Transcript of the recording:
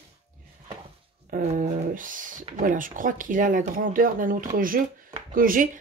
Voilà, je crois qu'il a la grandeur d'un autre jeu que j'ai.